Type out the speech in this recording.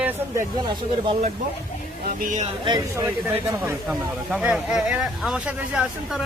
আছেন, দেখবেন, আশা করি ভালো লাগবো। আমি এই সবাইকে আমার সাথে এসে আসেন তারা।